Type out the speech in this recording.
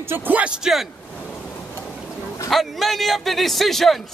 Into question. And many of the decisions.